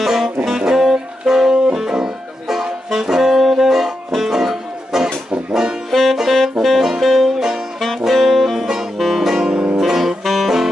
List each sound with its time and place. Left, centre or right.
0.0 s music: centre
5.9 s banjo: centre
6.1 s music: centre
6.6 s saxophone: centre
7.0 s music: centre
8.0 s saxophone: centre
8.9 s music: centre
9.3 s music: centre